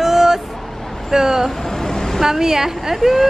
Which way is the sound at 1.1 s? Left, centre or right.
Right.